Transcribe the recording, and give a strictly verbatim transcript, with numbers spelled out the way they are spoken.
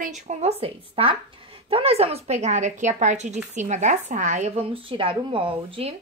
Com vocês, tá? Então, nós vamos pegar aqui a parte de cima da saia, vamos tirar o molde.